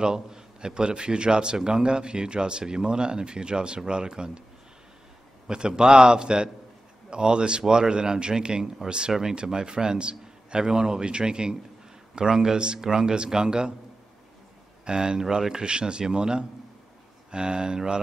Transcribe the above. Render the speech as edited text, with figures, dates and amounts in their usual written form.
I put a few drops of Ganga, a few drops of Yamuna, and a few drops of Radhakund. With the bhav that all this water that I'm drinking or serving to my friends, everyone will be drinking Gauranga's Ganga, and Radha Krishna's Yamuna, and Radha